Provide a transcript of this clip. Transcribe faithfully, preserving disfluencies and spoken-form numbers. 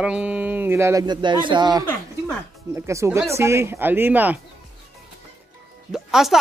Parang nilalagnat dahil sa nagkasugat si Alima. Hasta.